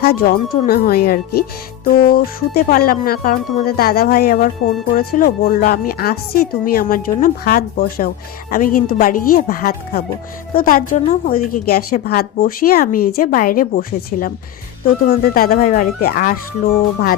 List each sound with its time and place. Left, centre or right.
0.0 s a woman's voice: left